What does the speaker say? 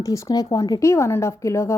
తీసుకునే క్వాంటిటీ 1.5 కిలోగా.